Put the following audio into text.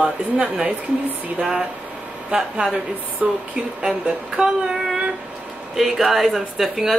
Isn't that nice? Can you see that? That pattern is so cute, and the color. Hey guys, I'm Stefina.